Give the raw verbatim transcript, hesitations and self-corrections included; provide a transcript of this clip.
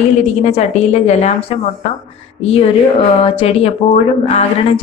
ിരിക്കുന്ന ചട്ടിയിലെ ജലാംശം മൊത്തം ഈ ഒരു ചെടി എപ്പോഴും ആഗിരണം.